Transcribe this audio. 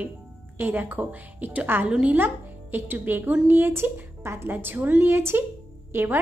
এই দেখো, একটু আলু নিলাম, একটু বেগুন নিয়েছি, পাতলা ঝোল নিয়েছি। এবার।